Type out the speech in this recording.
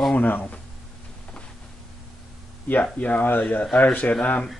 Oh no. Yeah, I understand.